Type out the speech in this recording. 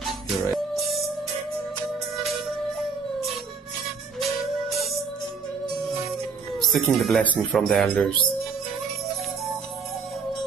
You're right. Seeking the blessing from the elders.